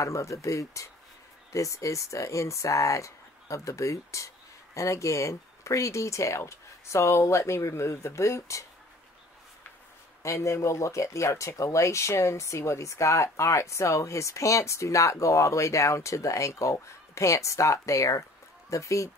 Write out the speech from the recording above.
Bottom of the boot. This is the inside of the boot. And again, pretty detailed. So let me remove the boot. And then we'll look at the articulation, see what he's got. All right, so his pants do not go all the way down to the ankle. The pants stop there. The feet